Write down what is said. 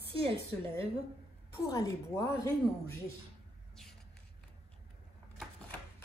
Si elle se lève pour aller boire et manger.